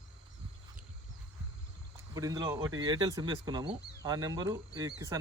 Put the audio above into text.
ఇప్పుడు ఇందులో ఒకటి ఎయిర్టెల్ సిమ్ వేసుకున్నాము. ఆ నెంబరు ఈ కిసాన్.